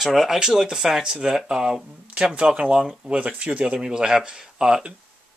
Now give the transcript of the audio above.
I actually like the fact that Captain Falcon, along with a few of the other amiibos I have,